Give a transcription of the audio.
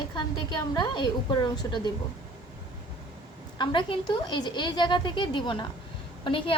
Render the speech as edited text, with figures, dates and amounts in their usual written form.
এখান থেকে আমরা এই উপরের অংশটা দেব। আমরা কিন্তু এই যে এই জায়গা থেকে দিব না, অনেকে।